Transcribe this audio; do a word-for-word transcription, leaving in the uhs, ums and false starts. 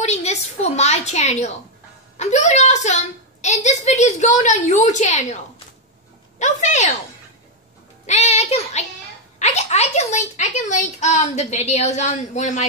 Recording this for my channel. I'm doing awesome, and this video is going on your channel. No fail. Nah, I can, I, I can, I can link, I can link um the videos on one of my.